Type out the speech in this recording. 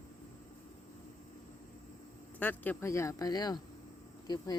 ซัดเก็บขยะไปแล้ว เก็บขยะ